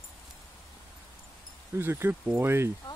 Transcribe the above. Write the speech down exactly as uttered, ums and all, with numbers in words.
Who's a good boy?